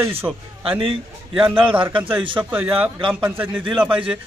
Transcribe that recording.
हिशोब आणि या नळधारकांचा हिशोब या ग्रामपंचायतने दिला पाहिजे.